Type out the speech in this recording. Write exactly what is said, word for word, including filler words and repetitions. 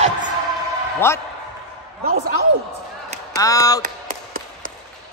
What? That was out! Out.